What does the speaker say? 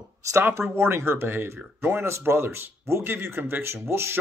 Stop rewarding her behavior. Join us, brothers. We'll give you conviction. We'll show